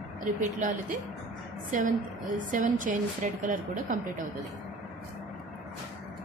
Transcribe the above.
రిపీట్లో అల్లితే 7 chains red colour కూడా complete అవుతుంది.